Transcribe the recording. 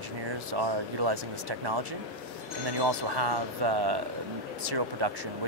Engineers are utilizing this technology. And then you also have serial production,